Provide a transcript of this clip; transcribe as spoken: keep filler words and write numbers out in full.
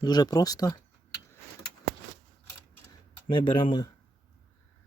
Дуже просто. Ми беремо.